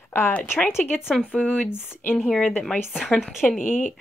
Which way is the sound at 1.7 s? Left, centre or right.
Left.